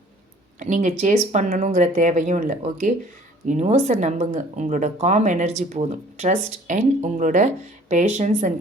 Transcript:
நீங்கள் சேஸ் பண்ணணுங்கிற தேவையும் இல்லை. ஓகே, யூனிவர்ஸை நம்புங்க. உங்களோட காம் எனர்ஜி போதும். ட்ரஸ்ட் அண்ட் உங்களோட பேஷன்ஸ் அண்ட்.